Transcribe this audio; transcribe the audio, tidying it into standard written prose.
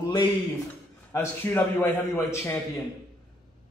Leave as QWA Heavyweight Champion.